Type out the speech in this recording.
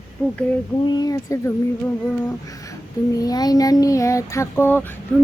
বুকে ঘুমিয়ে আছে তুমি প্রভু, তুমি আয়না নিয়ে থাকো। তুমি।